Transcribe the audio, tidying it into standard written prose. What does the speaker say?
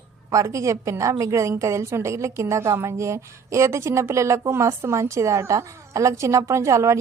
వరకు చెప్పిన, మీకు కూడా ఇంకా తెలిసి ఉంటే ఇట్లా కింద కామెంట్ చేయండి. ఇదైతే చిన్నపిల్లలకు మస్తు మంచిదట. అలాగే చిన్నప్పటి నుంచి అలవాటు.